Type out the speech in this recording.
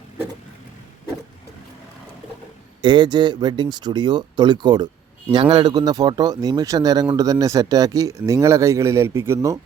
AJ wedding studio, Tholicode. ഞങ്ങളെടുക്കുന്ന photo നിമിഷ നേരം കൊണ്ട് തന്നെ സെറ്റാക്കി നിങ്ങളെ കൈകളിൽ ഏൽപ്പിക്കുന്നു.